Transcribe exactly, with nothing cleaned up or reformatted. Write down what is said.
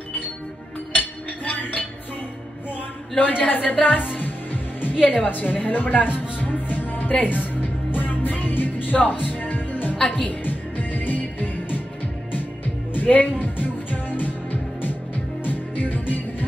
Lunges hacia atrás y elevaciones de los brazos. Tres, dos, aquí. Muy bien.